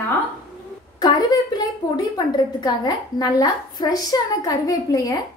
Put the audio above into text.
கருவேப்பிலை பொடி பண்றதுக்காக நல்லா ஃப்ரெஷ்ஷான கருவேப்பிலைய